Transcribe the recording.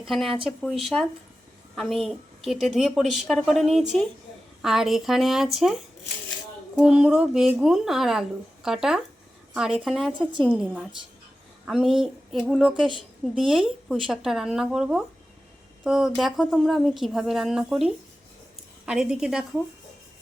এখানে আছে পুঁই শাক, আমি কেটে ধুয়ে পরিষ্কার করে নিয়েছি। আর এখানে আছে কুমড়ো, বেগুন আর আলু কাটা, আর এখানে আছে চিংড়ি মাছ। আমি এগুলোকে দিয়েই পুঁই শাকটা রান্না করব। তো দেখো তোমরা আমি কিভাবে রান্না করি। আর এদিকে দেখো।